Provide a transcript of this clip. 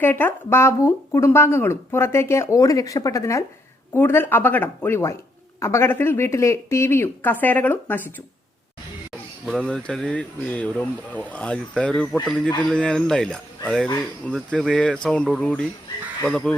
കേട്ട് ബാബുവും കുടുംബാംഗങ്ങളും പുറത്തേക്ക് ഓടി രക്ഷപ്പെട്ടതിനാൽ കൂടുതൽ അപകടം ഒഴിവായി. അപകടത്തിൽ വീട്ടിലെ ടിവിയും കസേരകളും നശിച്ചു. ഇവിടെ എന്ന് വെച്ചാൽ ഈ ഒരു ആദ്യത്തെ ഒരു പൊട്ടലും ചീറ്റലും ഞാൻ ഉണ്ടായില്ല. അതായത് ഒന്ന് ചെറിയ സൗണ്ടോടുകൂടി വന്നപ്പോൾ.